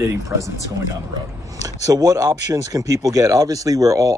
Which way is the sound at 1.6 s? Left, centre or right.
Right.